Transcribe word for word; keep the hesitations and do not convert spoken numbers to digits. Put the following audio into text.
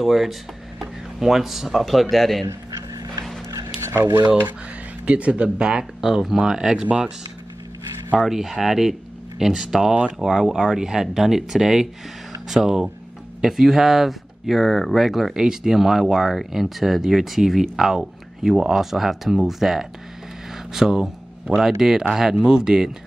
Words, once I plug that in, I will get to the back of my Xbox. I already had it installed, or I already had done it today. So if you have your regular H D M I wire into your T V out, you will also have to move that. So what I did, I had moved it.